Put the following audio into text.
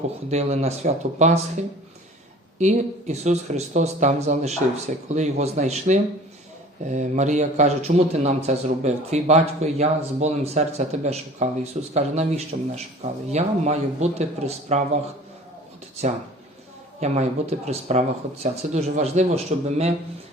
Походили на свято Пасхи, і Ісус Христос там залишився. Коли його знайшли, Марія каже: "Чому ти нам це зробив? Твій батько і я з болем серця тебе шукали". Ісус каже: "Навіщо мене шукали? Я маю бути при справах Отця. Я маю бути при справах Отця". Це дуже важливо, щоб ми